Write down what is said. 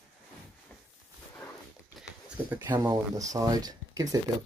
It's got the camo on the side, gives it a bit of